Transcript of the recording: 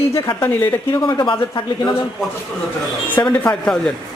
এই যে খাটটা নিলে এটা কিরকম একটা বাজেট থাকলে কিনা যাবে? 75,000 টাকা দাম। 75,000।